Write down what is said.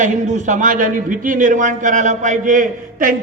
हिंदू समाजाने भीती निर्माण करायला पाहिजे.